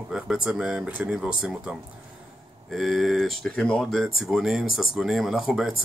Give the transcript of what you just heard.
ואיך בעצם מכינים ועושים אותם. שטיחים מאוד צבעוניים, ססגוניים. אנחנו בעצם